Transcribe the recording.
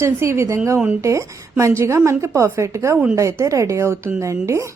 ఈ విధంగా ఉంటే మంచిగా మనకి పర్ఫెక్ట్గా ఉండ అయితే రెడీ అవుతుందండి.